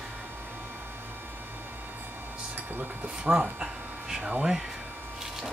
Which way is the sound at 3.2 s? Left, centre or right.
Centre.